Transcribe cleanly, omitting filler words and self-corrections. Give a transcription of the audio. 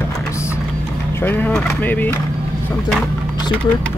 Treasure hunt, maybe? Something super?